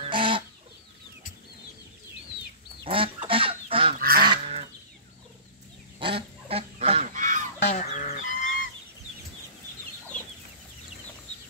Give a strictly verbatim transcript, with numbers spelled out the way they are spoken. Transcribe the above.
(no speech)